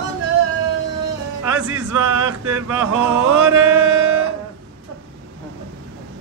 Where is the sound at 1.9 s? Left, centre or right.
Right.